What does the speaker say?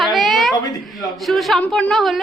সুসম্পন্ন হলো।